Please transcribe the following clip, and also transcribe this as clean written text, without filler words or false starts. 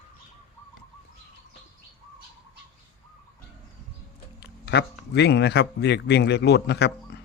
ครับวิ่งนะครับวิ่งเรียกรูดนะครับ